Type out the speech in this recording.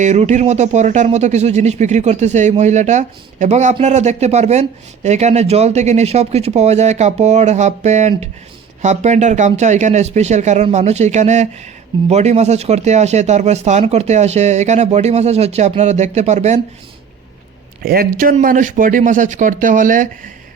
রুটির মতো পরোটার মতো কিছু জিনিস বিক্রি করতেছে এই মহিলাটা। এবং আপনারা দেখতে পারবেন এখানে জল থেকে নিয়ে সব কিছু পাওয়া যায়, কাপড়, হাফ প্যান্ট আর গামছা এখানে স্পেশাল, কারণ মানুষ এখানে বডি ম্যাসাজ করতে আসে, তারপর স্নান করতে আসে। এখানে বডি ম্যাসাজ হচ্ছে, আপনারা দেখতে পারবেন। একজন মানুষ বডি ম্যাসাজ করতে হলে